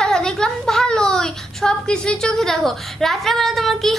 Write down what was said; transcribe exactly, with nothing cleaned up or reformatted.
দেখলাম ভালোই, সব কিছুই চোখে দেখো। রাত্রেবেলা তোমার কি?